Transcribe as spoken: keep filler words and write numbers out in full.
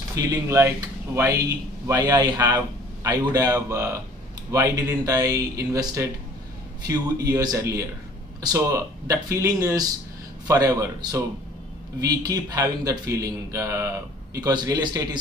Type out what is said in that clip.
Feeling like why why I have I would have uh, why didn't I invested few years earlier? So that feeling is forever. So we keep having that feeling uh, because real estate is.